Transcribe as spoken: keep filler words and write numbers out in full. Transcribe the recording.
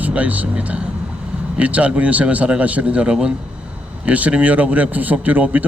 수가 있습니다. 이 짧은 인생을 살아가시는 여러분, 예수님이 여러분의 구속주로 믿어.